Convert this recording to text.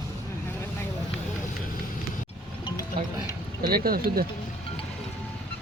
তাহলে এটা ওষুধ।